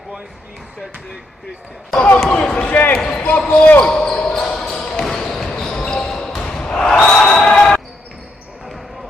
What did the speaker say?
Błoński, Strzelczyk, Krystian. Spokój, Krzysiek, spokój!